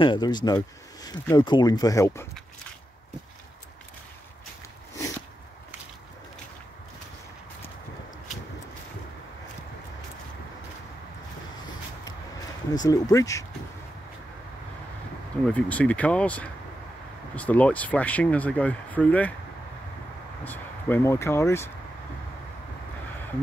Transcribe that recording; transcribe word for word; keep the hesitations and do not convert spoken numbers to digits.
There is no, no calling for help. There's a little bridge. I don't know if you can see the cars. Just the lights flashing as they go through there. That's where my car is. And